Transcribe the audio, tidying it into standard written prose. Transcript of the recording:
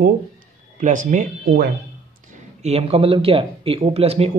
AO plus में OM। AM का मतलब क्या है, AO plus में।